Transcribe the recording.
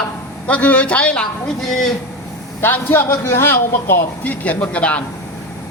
ก็คือใช้หลักวิธี การเชื่อมก็คือ 5 องค์ประกอบที่เขียนบนกระดาน